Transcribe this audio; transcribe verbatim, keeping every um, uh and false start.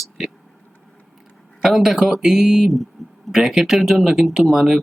এ। কারণ দেখো, এই ব্র্যাকেটের জন্য কিন্তু মানের।